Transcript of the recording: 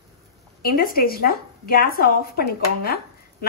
இந்த ஸ்டேஜில் கேஸை ஆஃப் பண்ணிக்கோங்க.